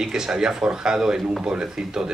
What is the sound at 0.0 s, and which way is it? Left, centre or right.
Speech, centre.